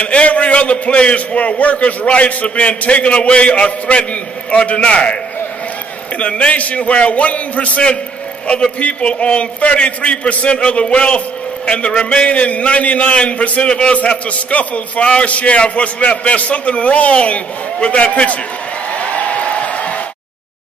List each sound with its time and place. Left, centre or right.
0.0 s a man's voice: left
6.1 s a man's voice: left
18.9 s a sound: left